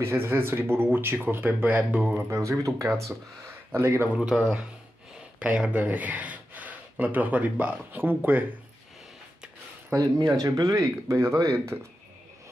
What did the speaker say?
Senza senso di Bonucci con Pepe, vabbè, non ho seguito un cazzo. Allegri l'ha voluta perdere, che non è più la squadra di Baro. Comunque, Milan Champions League, meritatamente.